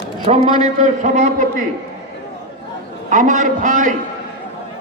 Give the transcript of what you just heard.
সম্মানিত সভাপতি, আমার ভাই।